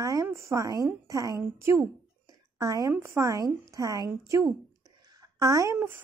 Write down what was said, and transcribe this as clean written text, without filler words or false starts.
I am fine, thank you. I am fine, thank you. I am.